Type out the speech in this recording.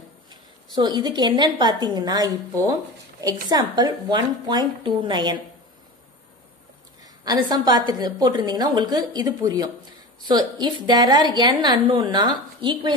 So இதுக்கு என்னன்னு பார்த்தீங்கன்னா, இப்போ எக்ஸாம்பிள் 1.29 அந்த சம் பார்த்துட்டு போட்டிருந்தீங்கன்னா உங்களுக்கு இது புரியும். So if there are n அன்னோன்னா equation.